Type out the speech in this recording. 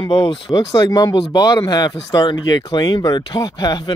Looks like Mumble's bottom half is starting to get clean, but her top half and